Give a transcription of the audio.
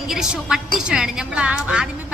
ഭയങ്കര ഷോ, പട്ടി ഷോ ആണ്. നമ്മൾ ആദ്യമേ.